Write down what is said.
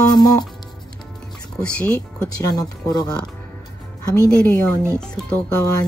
も少しこちらのところがはみ出るように外側。